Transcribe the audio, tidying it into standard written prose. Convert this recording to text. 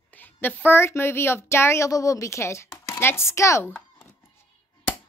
The third movie of Diary of a Wimpy Kid. Let's go!